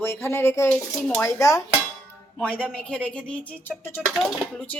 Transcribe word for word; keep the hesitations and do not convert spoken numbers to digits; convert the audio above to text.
এখানে রেখে দিয়েছি ময়দা, ময়দা মেখে রেখে দিয়েছি ছোট্ট ছোট্ট লুচি।